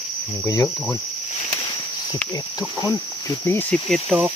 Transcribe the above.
มันก็เยอะทุกคน11ทุกคน จุดนี้11ดอก